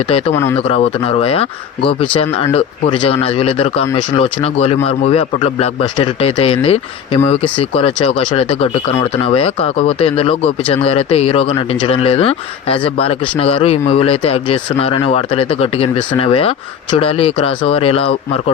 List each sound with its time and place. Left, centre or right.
0.3 s speech: centre
0.7 s speech: left